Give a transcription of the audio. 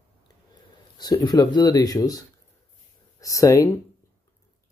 So if you observe the ratios, sine